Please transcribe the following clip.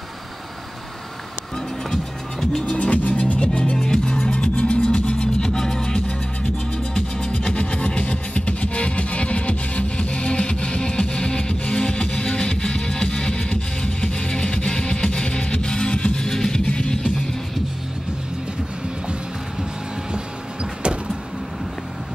(no speech)